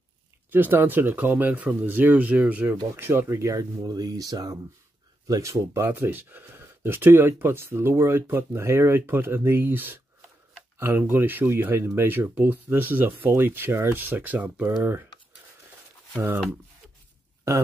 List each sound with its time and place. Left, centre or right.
0.5 s speech: right
3.8 s speech: right
11.0 s speech: right